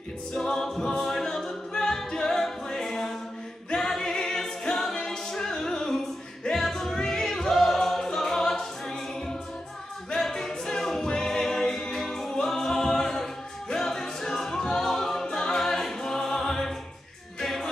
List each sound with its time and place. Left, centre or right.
0.3 s a capella: centre
6.4 s music: centre
10.1 s a capella: centre
15.3 s music: centre